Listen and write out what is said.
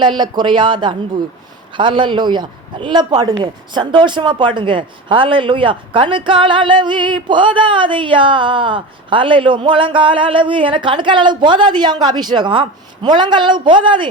அல்ல குறையாத அன்பு. ஹல்லேலூயா. நல்லா பாடுங்க, சந்தோஷமா பாடுங்க. ஹல்லேலூயா. கணுக்கால் அளவு போதாதையா. ஹல்லேலூயா. முழங்கால் அளவு, எனக்கு கணுக்கால் அளவு போதாதுயா. உங்க அபிஷேகம் முழங்கால் அளவு போதாது.